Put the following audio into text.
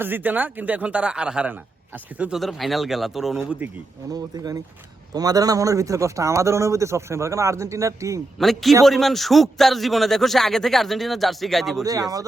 জিতে না, কিন্তু এখন তারা আর হারে না। আজকে তো তোদের ফাইনাল গেলা, তোর অনুভূতি কি? অনুভূতি কানি তোমাদের না মনের ভিতরে কষ্ট, আমাদের অনুভূতি সবসময় ভালো, কারণ আর্জেন্টিনার টিম মানে কি পরিমাণ সুখ তার জীবনে দেখো, সে আগে থেকে আর্জেন্টিনার জার্সি গায়ে দিয়ে বসে আছে। আমাদের।